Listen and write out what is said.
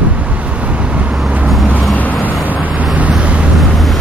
(no speech)